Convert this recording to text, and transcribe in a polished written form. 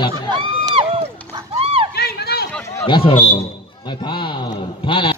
Gaso, may foul. Pala.